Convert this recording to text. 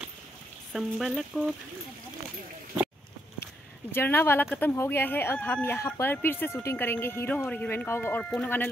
संभल को। झरना वाला खत्म हो गया है, अब हम यहाँ पर फिर से शूटिंग करेंगे, हीरो और हीरोइन का होगा और पोनो गाना।